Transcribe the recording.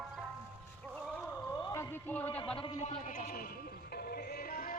কি ওই দেখ বাঁধাকপি না কি একটা চাষ করেছে।